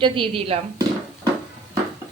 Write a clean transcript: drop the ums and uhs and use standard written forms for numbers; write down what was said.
দিয়ে দিলাম।